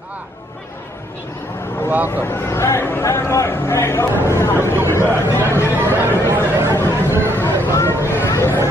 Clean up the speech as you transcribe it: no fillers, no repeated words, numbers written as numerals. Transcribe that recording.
You're welcome. You'll be back.